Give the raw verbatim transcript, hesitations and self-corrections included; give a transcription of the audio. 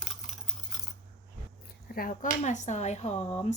เราก็มาซอยหอม